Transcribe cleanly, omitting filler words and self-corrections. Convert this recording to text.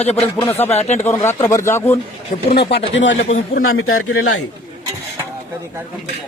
वाजेपर्यंत पूर्ण सभा अटेंड करून, रात्रभर जागून हे पूर्ण पहाटे 3 वाजल्यापासून पूर्ण आम्ही तयार केलेलं आहे.